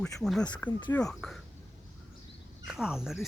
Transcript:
Uçmada sıkıntı yok. Kaldır.